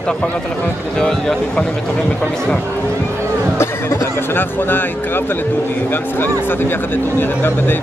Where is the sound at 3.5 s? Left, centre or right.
Left.